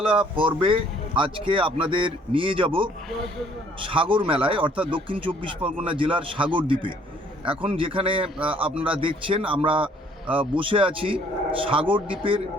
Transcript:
পর্বে আজকে আপনাদের নিয়ে যাব সাগর মেলায়, অর্থাৎ দক্ষিণ 24 পরগনা জেলার সাগর দ্বীপে। এখন যেখানে আপনারা দেখছেন আমরা বসে আছি সাগর দ্বীপের।